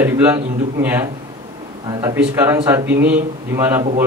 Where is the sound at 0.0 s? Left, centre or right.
Centre.